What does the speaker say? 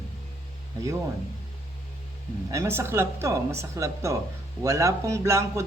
Ayun. Ay masaklap to, masaklap to. Wala pong blanco.